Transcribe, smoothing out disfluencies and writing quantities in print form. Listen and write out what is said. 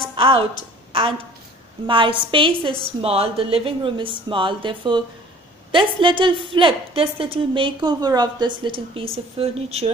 Out and my space is small, the living room is small, therefore this little flip, this little makeover of this little piece of furniture.